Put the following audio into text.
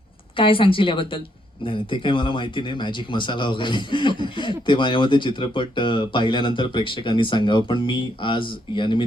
काय सांगशील याबद्दल? नाही, ते काही मला माहिती नाही मॅजिक मसाला वगैरे. ते माझ्यामते चित्रपट पाहिल्यानंतर प्रेक्षकांनी सांगावं. पण मी आज या निमित्ताने.